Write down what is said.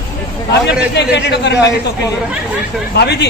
भाभी, आप कितने एक्साइटेड हो करण भाई के शो के लिए? भाभी जी।